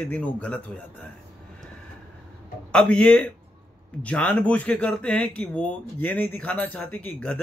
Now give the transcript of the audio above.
दिन वो गलत हो जाता है। अब ये जानबूझ के करते हैं कि वो ये नहीं दिखाना चाहते कि गदर।